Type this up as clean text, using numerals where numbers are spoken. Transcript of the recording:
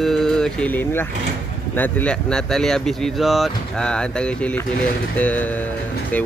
Chalet ni lah. Natalia Beach Resort, antara chalet-chalet yang kita sewa.